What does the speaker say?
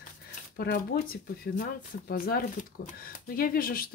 По работе, по финансам, по заработку. Но я вижу, что